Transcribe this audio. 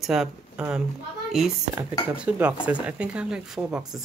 Up East, I picked up two boxes. I think I have like four boxes.